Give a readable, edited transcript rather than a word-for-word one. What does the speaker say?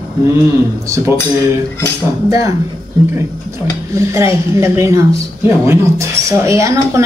Se poate asta? Da. Ok, try. We try in the greenhouse. Yeah, why not? So, i-ano ko na.